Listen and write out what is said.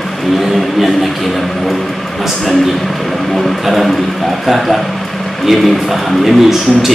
I ɲaŋ na ka i la moolu masilandi, ka i la moolu karandi, ka a kaata, i ye miŋ faham, i ye miŋ suutee.